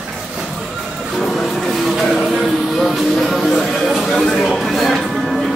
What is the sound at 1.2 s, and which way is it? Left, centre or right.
Music, centre.